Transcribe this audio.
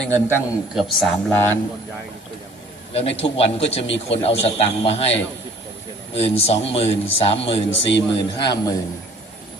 เงินตั้งเกือบ3 ล้าน แล้วในทุกวันก็จะมีคนเอาสตังค์มาให้ หมื่น20,000 30,000 40,000 50,000